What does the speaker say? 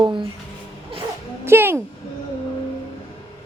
Cheng.